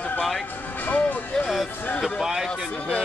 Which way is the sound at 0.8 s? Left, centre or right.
Left.